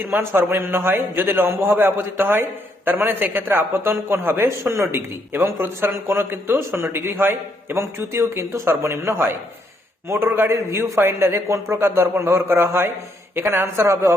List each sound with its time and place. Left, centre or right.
0.0 s a man's voice: right
10.7 s a man's voice: right